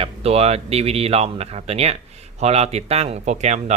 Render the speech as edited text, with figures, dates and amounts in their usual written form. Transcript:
ตัว DVD ROM นะครับ ตัวเนี้ยพอเราติดตั้งโปรแกรม.